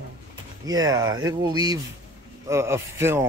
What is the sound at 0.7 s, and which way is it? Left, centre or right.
Speech, centre.